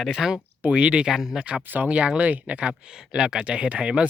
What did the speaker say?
ได้ทั้งปุ๋ยด้วยกันนะครับ สองอย่างเลยนะครับ แล้วก็จะเฮ็ดให้มัน